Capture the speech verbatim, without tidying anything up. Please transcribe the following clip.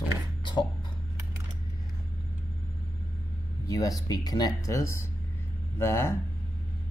Sort of top U S B connectors there.